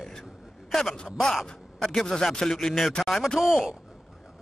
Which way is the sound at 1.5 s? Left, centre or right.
Centre.